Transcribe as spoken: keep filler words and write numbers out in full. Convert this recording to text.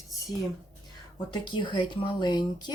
Ці отакі геть маленькі.